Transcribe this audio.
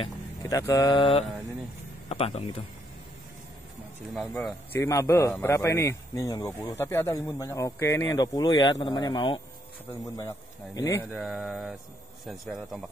Kita ke ini nih. Apa dong itu? Sili marble. Sili marble. Berapa ini? Ini yang 20, tapi ada rimbun banyak. Oke, ini yang 20 ya, teman-teman yang mau. Tapi rimbun banyak. Nah, ini ada Sansevieria tombak.